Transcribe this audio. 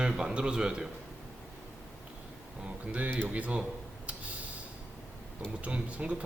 만들어줘야 돼요. 근데 여기서 너무 좀 성급한.